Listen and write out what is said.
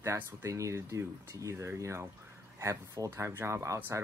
That's what they need to do to either, you know, have a full-time job outside.